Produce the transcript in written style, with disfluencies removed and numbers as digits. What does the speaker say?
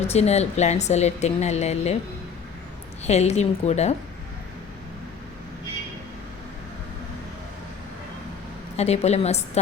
Original plants ಎಲ್ಲ ಇಡ್ತಿಂಗ್ ನಲ್ಲೆ ಹೆಲ್ದಿಮ್ ಕೂಡ. അതേപോലെ ಮಸ್ತ್.